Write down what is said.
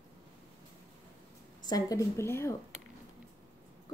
สั่นกระดิ่งไปแล้ว